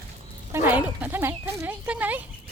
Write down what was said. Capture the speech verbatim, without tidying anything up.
ทางไหนลูกทางไหนทางไหนทางไหน